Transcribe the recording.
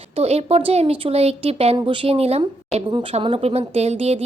তো এর পর্যায়ে আমি চুলায় একটি প্যান বসিয়ে নিলাম এবং সামান্য পরিমাণ তেল দিয়ে।